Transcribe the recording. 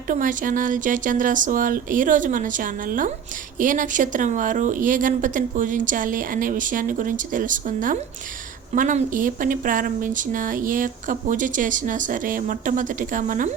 To my channel Jayachandra's world. ఈరోజు మన ఛానల్లో ఏ నక్షత్రం వారు ఏ గణపతిని పూజించాలి అనే విషయాన్ని గురించి తెలుసుకుందాం. మనం ఏ పని ప్రారంభించినా, ఏ యొక్క పూజ చేసినా సరే మొట్టమొదటిగా మనం